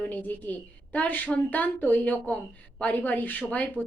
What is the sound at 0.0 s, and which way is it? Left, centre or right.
Speech, left.